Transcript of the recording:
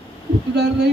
उठणार नाही.